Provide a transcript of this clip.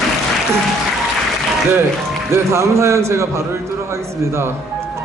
네, 다음 사연 제가 바로 읽도록 하겠습니다.